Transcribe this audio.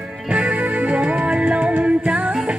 วอนลมจ้า